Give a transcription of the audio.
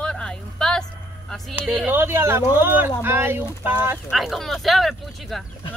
Hay un paso. Así del odio al amor hay un paso. Ay, cómo se abre, puchica.